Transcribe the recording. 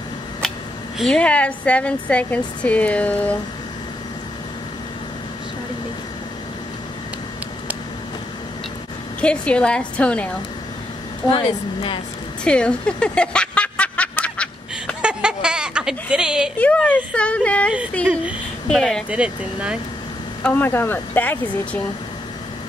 You have 7 seconds to kiss your last toenail. That is nasty. 2. I did it. You are so nasty. But I did it, didn't I? Oh my god, my back is itching.